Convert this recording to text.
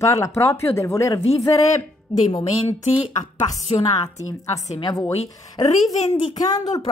Parla proprio del voler vivere dei momenti appassionati assieme a voi, rivendicando il